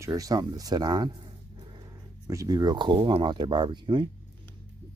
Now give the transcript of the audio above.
Or something to sit on, which would be real cool. I'm out there barbecuing.